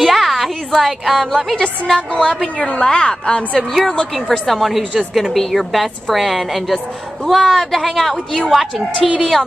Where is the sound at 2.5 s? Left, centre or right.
Left.